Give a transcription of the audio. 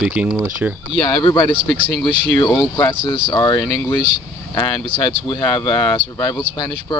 Speak English here? Yeah, everybody speaks English here. All classes are in English. And besides, we have a survival Spanish program.